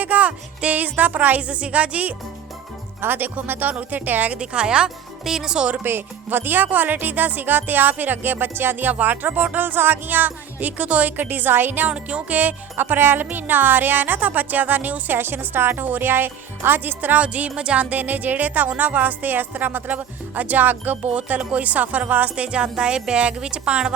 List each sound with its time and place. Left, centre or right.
0.0 s speech: right
3.0 s speech: right
4.3 s speech: right
5.8 s speech: right
11.9 s speech: right